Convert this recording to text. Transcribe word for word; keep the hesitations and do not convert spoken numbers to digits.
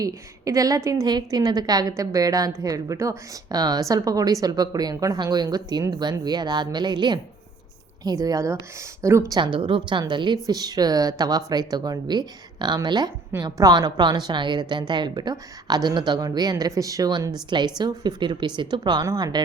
ಇದೆಲ್ಲ ತಿಂದು ಹೇಗೆ ತಿನ್ನೋದಕ್ಕಾಗುತ್ತೆ, ಬೇಡ ಅಂತ ಹೇಳಿಬಿಟ್ಟು ಸ್ವಲ್ಪ ಕೊಡಿ ಸ್ವಲ್ಪ ಕೊಡಿ ಅಂದ್ಕೊಂಡು ಹಾಗೂ ಹಿಂಗೋ ತಿಂದು ಬಂದ್ವಿ. ಅದಾದಮೇಲೆ ಇಲ್ಲಿ ಇದು ಯಾವುದೋ ರೂಪ್ಚಂದು, ರೂಪ್ಚಂದಲ್ಲಿ ಫಿಶ್ ತವಾ ಫ್ರೈ ತೊಗೊಂಡ್ವಿ. ಆಮೇಲೆ ಪ್ರಾನು ಪ್ರಾನು ಚೆನ್ನಾಗಿರುತ್ತೆ ಅಂತ ಹೇಳ್ಬಿಟ್ಟು ಅದನ್ನು ತೊಗೊಂಡ್ವಿ. ಅಂದರೆ ಫಿಶ್ಶು ಒಂದು slice fifty rupees ಇತ್ತು, ಪ್ರಾನು ಹಂಡ್ರೆಡ್.